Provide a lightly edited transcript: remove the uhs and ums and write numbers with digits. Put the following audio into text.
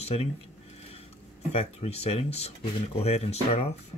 Setting, factory settings. We're going to go ahead and start off.